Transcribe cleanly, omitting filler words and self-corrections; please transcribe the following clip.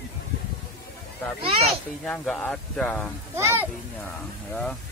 Tapi sapinya nggak ada, sapinya ya.